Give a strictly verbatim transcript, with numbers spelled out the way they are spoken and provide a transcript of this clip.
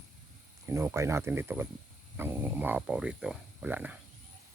Hinukay natin dito ang umaapaw rito. Wala na.